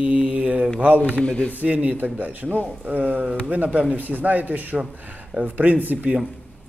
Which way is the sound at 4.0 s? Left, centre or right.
Right.